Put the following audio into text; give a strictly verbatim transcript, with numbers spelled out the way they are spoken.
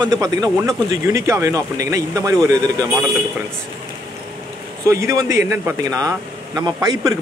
வந்து பார்த்தீங்கன்னா ஒன்று கொஞ்சம் யூனிக்காக வேணும் அப்படின்னீங்கன்னா இந்த மாதிரி ஒரு இது இருக்குது, மாடல் இருக்குது ஃப்ரெண்ட்ஸ். ஸோ இது வந்து என்னன்னு பார்த்தீங்கன்னா நம்ம பைப் இருக்குது.